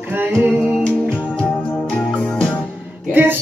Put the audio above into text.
Caer.